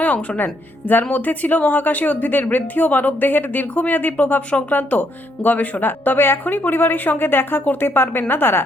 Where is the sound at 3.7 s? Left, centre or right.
Left.